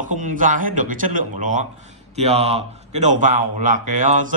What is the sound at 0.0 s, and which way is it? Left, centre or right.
A man's voice, centre.